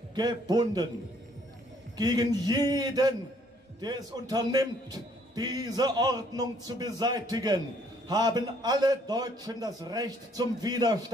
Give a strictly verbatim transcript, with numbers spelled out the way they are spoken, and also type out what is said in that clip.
Gebunden. Gegen jeden, der es unternimmt, diese Ordnung zu beseitigen, haben alle Deutschen das Recht zum Widerstand.